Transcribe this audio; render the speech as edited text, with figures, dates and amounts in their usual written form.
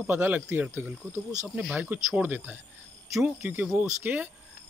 पता लगती है अर्तुगरुल को, तो वो उस अपने भाई को छोड़ देता है। क्यों? क्योंकि वो उसके